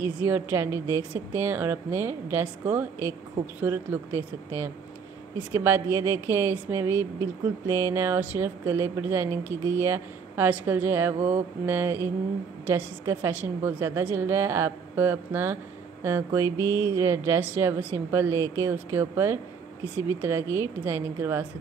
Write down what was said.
Easy और trendy देख सकते हैं और अपने ड्रेस को एक खूबसूरत लुक दे सकते हैं। इसके बाद ये देखें, इसमें भी बिल्कुल प्लेन है और सिर्फ गले पर डिज़ाइनिंग की गई है। आजकल जो है वो मैं इन ड्रेसेस का फ़ैशन बहुत ज़्यादा चल रहा है। आप अपना कोई भी ड्रेस जो है वो सिंपल लेके उसके ऊपर किसी भी तरह की डिज़ाइनिंग करवा सकते।